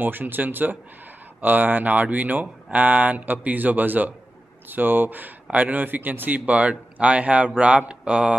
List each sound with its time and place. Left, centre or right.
0.0 s a man's voice: right